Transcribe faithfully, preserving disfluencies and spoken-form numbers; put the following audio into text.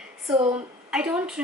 So I don't